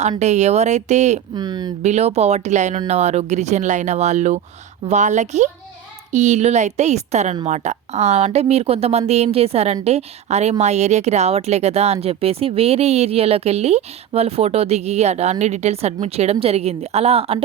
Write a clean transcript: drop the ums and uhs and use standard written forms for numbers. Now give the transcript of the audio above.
అంటే ఎవరైతే below poverty line ఉన్నవారు, గిరిజనులు అయిన వాళ్ళు, వాళ్ళకి ఈ ఇల్లులు అయితే ఇస్తారనమాట. అంటే మీరు కొంతమంది ఏం చేశారంటే, అరే మా ఏరియాకి రావట్లే కదా అని చెప్పేసి వేరే ఏరియాలోకి వెళ్ళి వాళ్ళు ఫోటో దిగి అన్ని డీటెయిల్స్ సబ్మిట్ చేయడం జరిగింది. అలా అంటే.